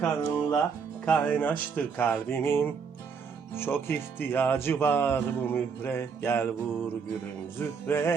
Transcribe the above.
Kanınla kaynaştır kalbimin. Çok ihtiyacı var bu mühre, gel vur gülüm zühre.